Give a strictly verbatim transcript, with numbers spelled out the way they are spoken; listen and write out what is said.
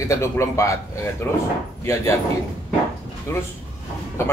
Kita dua puluh empat, eh, terus diajakin, terus.